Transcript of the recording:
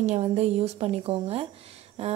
நீங்கள் வந்து யூஸ் பண்ணிக்கோங்க.